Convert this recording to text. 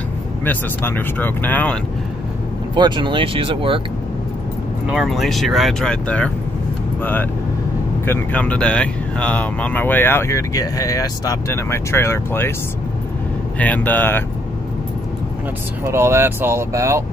Mrs. Thunderstroke now, and unfortunately she's at work. Normally she rides right there, but couldn't come today. On my way out here to get hay, I stopped in at my trailer place, and that's what all that's all about.